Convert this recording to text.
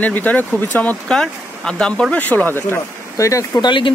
ভিতরে খুবই চমৎকার, আর দাম পড়বে 16,000 টাকা। তো এটা টোটালি কিন্তু।